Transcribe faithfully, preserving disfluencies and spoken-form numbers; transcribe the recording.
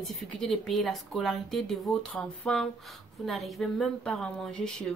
Difficulté de payer la scolarité de votre enfant, vous n'arrivez même pas à manger chez vous.